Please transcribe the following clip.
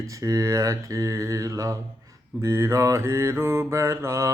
একলা বিরহের বেলা।